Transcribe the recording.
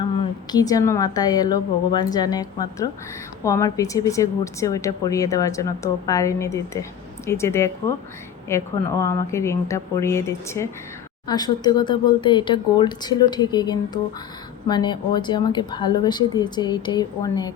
কি যেন মাথায় এলো ভগবান জানে একমাত্র। ও আমার পিছে পিছে ঘুরছে ওইটা পরিয়ে দেওয়ার জন্য, তো পারিনি দিতে। এই যে দেখো এখন ও আমাকে রিংটা পরিয়ে দিচ্ছে। আর সত্যি কথা বলতে এটা গোল্ড ছিল ঠিকই, কিন্তু মানে ও যে আমাকে ভালোবেসে দিয়েছে এইটাই অনেক।